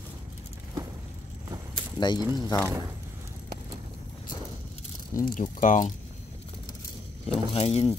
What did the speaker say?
Đây dính con, dính chuột con chứ không phải dính.